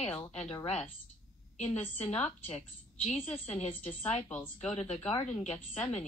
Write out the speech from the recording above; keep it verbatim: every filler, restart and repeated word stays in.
And arrest. In the Synoptics, Jesus and his disciples go to the Garden Gethsemane.